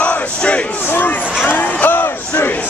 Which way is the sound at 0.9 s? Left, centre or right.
Left.